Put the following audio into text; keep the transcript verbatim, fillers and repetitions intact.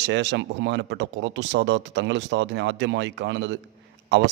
ശേഷം ബഹുമാനപ്പെട്ട ഖുറത്തുസ്സാദാത്ത് തങ്ങൾ ഉസ്താദിനെ ആദ്യമായി കാണുന്നത്.